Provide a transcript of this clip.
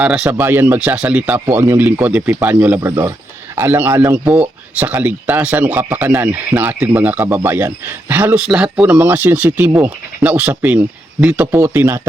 Para sa bayan, magsasalita po ang inyong lingkod, Epifanio Labrador. Alang-alang po sa kaligtasan o kapakanan ng ating mga kababayan. Halos lahat po ng mga sensitibo na usapin dito po.